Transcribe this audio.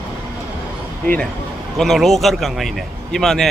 いいね。このローカル感がいいね。今ね。